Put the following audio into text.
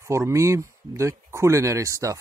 For me, the culinary stuff.